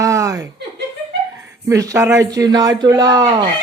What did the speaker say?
विसरायची नाही तुला.